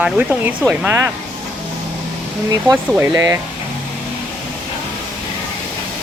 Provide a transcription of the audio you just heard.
อุ้ยตรงนี้สวยมาก ตรงนี้โคตรสวยเลย